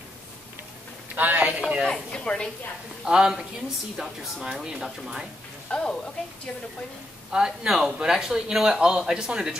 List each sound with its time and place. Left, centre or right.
1.1 s a sound: right
1.6 s speech: centre
1.9 s speech: centre
3.1 s speech: centre
5.7 s speech: centre
7.2 s speech: centre